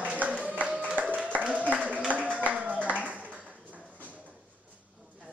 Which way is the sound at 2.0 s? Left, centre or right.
Right.